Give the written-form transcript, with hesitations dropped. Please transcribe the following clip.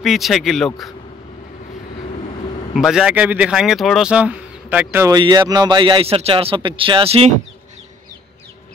पीछे की लुक बजा के भी दिखाएंगे थोड़ा सा। ट्रैक्टर वही है अपना भाई आइसर 485।